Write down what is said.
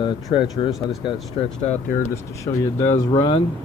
treacherous. I just got it stretched out there just to show you it does run.